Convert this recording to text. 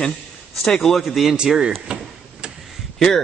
Let's take a look at the interior. Here.